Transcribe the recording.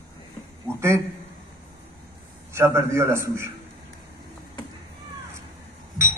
Usted ya perdió la suya.